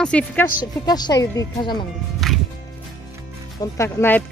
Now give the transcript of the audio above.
Assim, fica cheio de cajamanga. Quando tá na época.